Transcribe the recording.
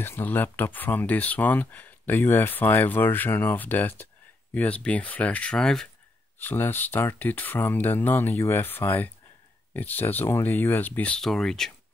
The laptop from this one, the UEFI version of that USB flash drive. So let's start it from the non-UEFI. It says only USB storage.